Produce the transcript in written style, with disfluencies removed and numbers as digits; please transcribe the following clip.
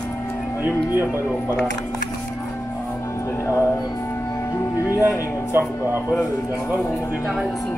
Yo vivía, pero yo vivía en el campo, afuera de Llano Largo, unos 10 minutos.